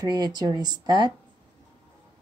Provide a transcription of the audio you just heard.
Creature is that?